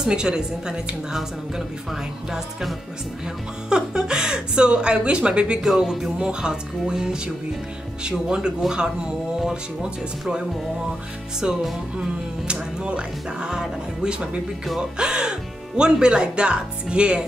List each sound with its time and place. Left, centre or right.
0.0 s a woman's voice: centre
5.6 s a woman's voice: centre
11.4 s speech: centre
12.8 s speech: centre